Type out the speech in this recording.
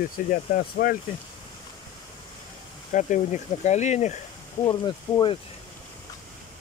Сидят на асфальте. Коты у них на коленях, кормят, поят.